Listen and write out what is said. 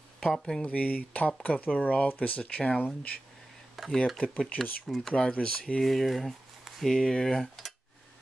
Popping the top cover off is a challenge. You have to put your screwdrivers here, here.